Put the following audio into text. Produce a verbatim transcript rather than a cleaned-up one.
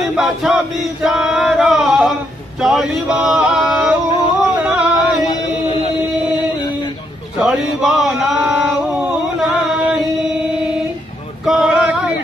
ବାଛ ବିଚାର ଚଳିବ ଆଉ ନାହିଁ, ଚଳିବ ଆଉ ନାହିଁ। କଳା।